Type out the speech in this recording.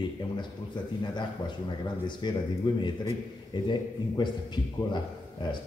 È una spruzzatina d'acqua su una grande sfera di 2 metri ed è in questa piccola